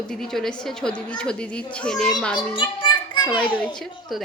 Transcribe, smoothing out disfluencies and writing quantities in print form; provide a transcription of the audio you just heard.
দিদি চলে এসেছে, ছোদিদির ছেলে, মামি সবাই রয়েছে। তো।